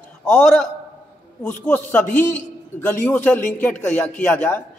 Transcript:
और उसको सभी गलियों से लिंकेड किया जाए।